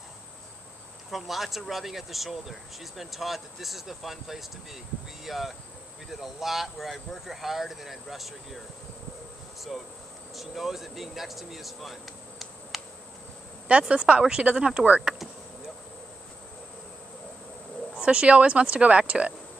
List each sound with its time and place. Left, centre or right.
1.1 s speech: centre
9.6 s speech: centre
13.7 s speech: centre
17.9 s speech: centre